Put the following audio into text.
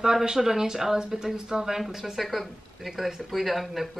Pár vešlo dovnitř, ale zbytek zůstal venku. Jsme si jako říkali, jestli půjdeme, nepůjdeme.